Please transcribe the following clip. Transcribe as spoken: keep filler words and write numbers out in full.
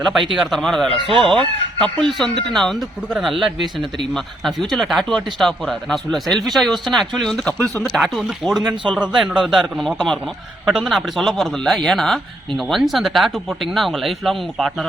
இதெல்லாம் பைத்தியக்காரத்தனமான வேலை. So couples வந்துட்டு நான் வந்து கொடுக்குற நல்ல அட்வைஸ் என்ன தெரியுமா? நான் ஃபியூச்சரில் டாட்டூ ஆர்டிஸ்ட் ஆக போறாரு. நான் சொல்ல செல்ஃபிஷாக யோசிச்சேன்னா, ஆக்சுவலி வந்து கப்புள்ஸ் வந்து டாட்டூ வந்து போடுங்கன்னு சொல்றது தான் என்னோட இதாக இருக்கணும், நோக்கமாக இருக்கணும். பட் வந்து நான் அப்படி சொல்ல போறது இல்லை. ஏன்னா நீங்கள் ஒன்ஸ் அந்த டாட்டூ போட்டிங்கன்னா அவங்க லைஃப் லாங் உங்க பார்ட்னர்.